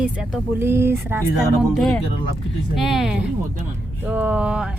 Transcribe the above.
এত পুলিশ রাস্তার মধ্যে। হ্যাঁ, তো।